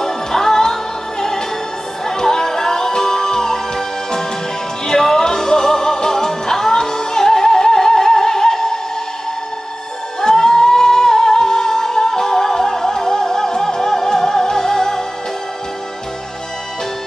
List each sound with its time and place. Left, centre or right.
0.0 s music: centre
2.0 s music: centre
10.2 s music: centre